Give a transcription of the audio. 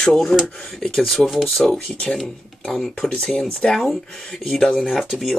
Shoulder, it can swivel so he can put his hands down. He doesn't have to be